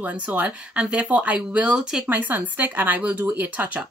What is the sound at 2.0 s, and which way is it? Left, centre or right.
Speech, right.